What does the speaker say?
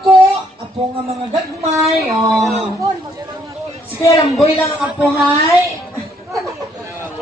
Ko, apo nga mga gagmay, oh. Si Kuya Lamboy lang ang apo, hay.